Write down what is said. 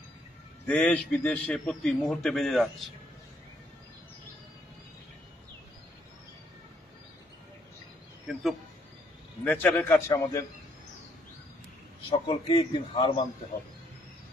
দেশ বিদেশে প্রতি মুহূর্তে বেজে যাচ্ছে। কিন্তু নেচারের কাছে আমাদের সকলকেই একদিন হার মানতে হবে।